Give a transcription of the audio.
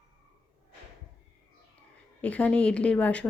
এখানে ইডলির বাসন।